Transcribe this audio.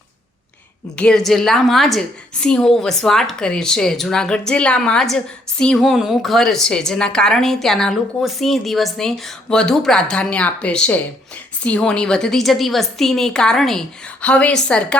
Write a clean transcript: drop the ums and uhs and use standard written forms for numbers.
ગીર જિલ્લામાં જ સિંહો વસવાટ કરે છે. જૂનાગઢ જિલ્લામાં જ સિંહોનું ઘર છે, જેના કારણે ત્યાંના લોકો સિંહ દિવસને વધુ પ્રાધાન્ય આપે છે. સિંહોની વધતી જતી વસ્તીને કારણે હવે સરકાર.